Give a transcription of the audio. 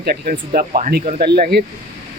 त्या ठिकाणी सुद्धा पाहणी करण्यात आलेली आहे.